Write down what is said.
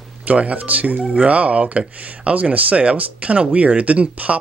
Do I have to... Oh, okay. I was gonna say, that was kind of weird. It didn't pop.